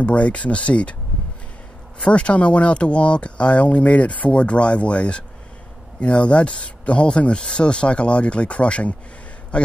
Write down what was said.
Brakes and a seat. First time I went out to walk, I only made it 4 driveways. You know, the whole thing was so psychologically crushing. Like I